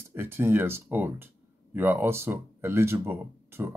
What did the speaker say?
18 years old, you are also eligible to